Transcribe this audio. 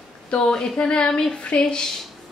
তো এখানে আমি ফ্রেশ